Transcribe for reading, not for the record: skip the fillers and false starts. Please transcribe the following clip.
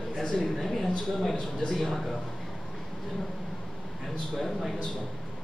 ऐसे लिखना है कि N square minus one, जैसे यहाँ करा है ना, N square minus one.